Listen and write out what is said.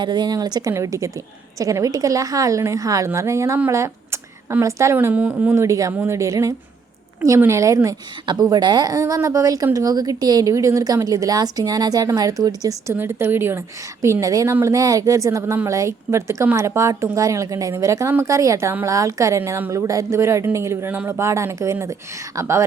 നേരെ ഞങ്ങൾ ചെക്കന്റെ വീട്ടിലേക്ക് എത്തി. ചെക്കന്റെ വീട്ടിലേക്കല്ല, ഹാളിലാണ്. ഹാളെന്ന് പറഞ്ഞു കഴിഞ്ഞാൽ നമ്മളെ സ്ഥലമാണ് മൂന്ന് പീടികയിലാണ്, യമുനയിലായിരുന്നു. അപ്പോൾ ഇവിടെ വന്നപ്പോൾ welcome ഡ്രിങ്കൊക്കെ കിട്ടി. അതിന്റെ വീഡിയോ ഒന്നും എടുക്കാൻ പറ്റില്ല. ഇത് ലാസ്റ്റ് ഞാൻ ആ ചേട്ടന്മാരടുത്ത് പോയിട്ട് ജസ്റ്റ് ഒന്ന് എടുത്ത വീഡിയോ ആണ്. പിന്നെ അതേ നമ്മൾ നേരെ കയറി ചെന്നപ്പോൾ നമ്മളെ ഇവിടുത്തെ മാരെ പാട്ടും കാര്യങ്ങളൊക്കെ ഉണ്ടായിരുന്നു. ഇവരൊക്കെ നമുക്കറിയാം കേട്ടോ, നമ്മളെ ആൾക്കാർ തന്നെ. നമ്മളിവിടെ എന്ത് പരിപാടി ഉണ്ടെങ്കിലും ഇവരാണ് നമ്മൾ പാടാനൊക്കെ വരുന്നത്. അപ്പോൾ.